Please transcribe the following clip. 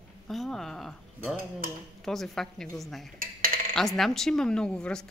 Да. Този факт не го знаех. Аз знам, че има много връзка.